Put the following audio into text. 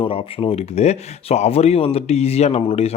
ஒரு ஆப்ஷனும் இருக்குது. ஸோ அவரையும் வந்துட்டு ஈஸியாக நம்மளுடைய